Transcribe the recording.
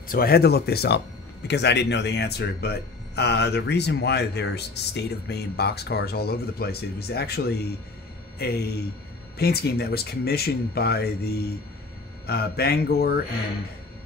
So I had to look this up because I didn't know the answer, but the reason why there's state of Maine boxcars all over the place, it was actually a paint scheme that was commissioned by the Bangor and